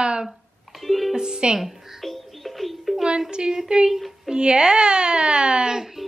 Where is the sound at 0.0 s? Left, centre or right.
Right.